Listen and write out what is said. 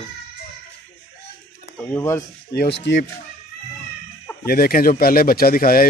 तो व्यूवर्स, ये उसकी, ये देखें जो पहले बच्चा दिखाया है।